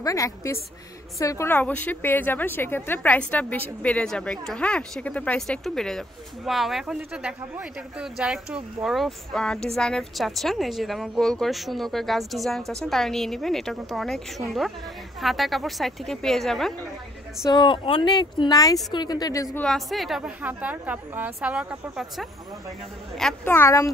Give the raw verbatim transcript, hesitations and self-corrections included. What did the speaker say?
এক piece sell করলে অবশ্যই পেয়ে যাবেন, সেক্ষেত্রে প্রাইসটা বেড়ে যাবে একটু। হ্যাঁ, সেক্ষেত্রে প্রাইসটা একটু বেড়ে যাবে। ওয়াও, এখন যেটা দেখাবো এটা কিন্তু যারা একটু বড় ডিজাইনের চাচ্ছেন, এই যে যেমন গোল করে সুন্দর করে গাছ ডিজাইন চাচ্ছেন তারা নিয়ে নেবেন। এটা কিন্তু অনেক সুন্দর, হাতার কাপড় সাইড থেকে পেয়ে যাবেন। সো অনেক নাইস করে কিন্তু এই ড্রেসগুলো আছে। এটা আবার হাতার কাপ সালোয়ার কাপড় পাচ্ছেন, এত আরাম।